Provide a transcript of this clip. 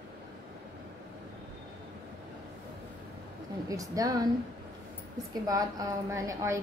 And it's done. इसके बाद मैंने आई